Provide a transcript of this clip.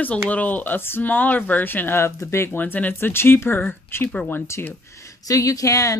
Here's a smaller version of the big ones, and it's a cheaper one too. So you can